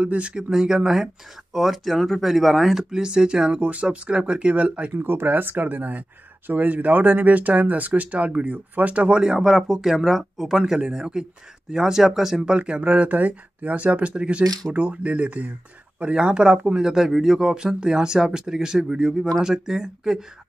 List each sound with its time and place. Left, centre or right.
0.0 s speech: right
0.3 s speech: centre
5.0 s speech: right; by 12.4 s centre
12.4 s speech: right